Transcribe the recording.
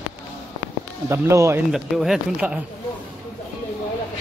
Damlou in vet diu he tun tha.